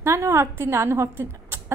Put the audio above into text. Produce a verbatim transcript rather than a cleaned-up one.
ನಾನು ಹಾಕ್ತೀನಿ ನಾನು ಹಾಕ್ತೀನಿ.